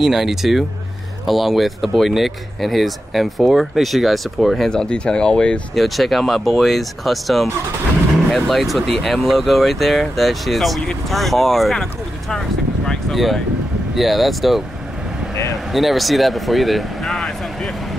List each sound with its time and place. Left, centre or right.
0.0 s speech: centre
4.6 s speech: centre
5.8 s speech: centre
15.7 s speech: centre